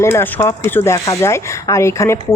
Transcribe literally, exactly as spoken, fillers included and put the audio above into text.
না সব কিছু দেখা যায়। আর এখানে।